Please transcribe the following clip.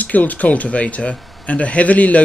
Skilled cultivator and a heavily